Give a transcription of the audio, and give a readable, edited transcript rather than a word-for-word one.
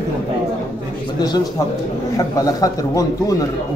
ما تنجمش تهبط، تحب على خاطر one tonner.